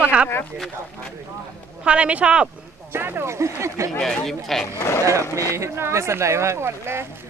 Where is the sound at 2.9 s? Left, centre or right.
Right.